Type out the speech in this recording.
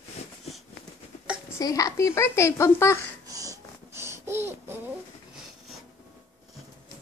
Say happy birthday, Bumpa.